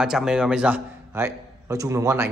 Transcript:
300 mAh. Đấy, nói chung là ngon lành.